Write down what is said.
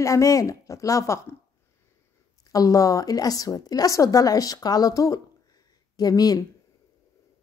الأمانة شكلها فخم. الله، الأسود، الأسود ده العشق على طول، جميل.